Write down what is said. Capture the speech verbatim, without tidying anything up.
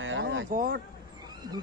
Ono God.